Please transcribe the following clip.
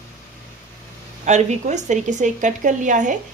अरवी को इस तरीके से कट कर लिया है।